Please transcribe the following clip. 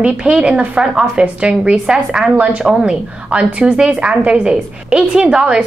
Be paid in the front office during recess and lunch only on Tuesdays and Thursdays. $18.